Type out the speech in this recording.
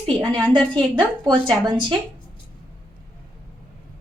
અને અંદરથી એકદમ પોચા બનશે.